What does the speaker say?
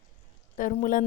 तर मुलांना.